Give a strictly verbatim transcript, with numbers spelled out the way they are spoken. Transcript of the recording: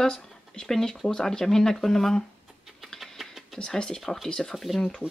Ich bin nicht großartig am Hintergründe machen. Das heißt, ich brauche diese Verblendung-Tools.